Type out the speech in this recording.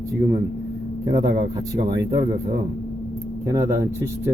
지금은 캐나다가 가치가 많이 떨어져서 캐나다 한 70센트.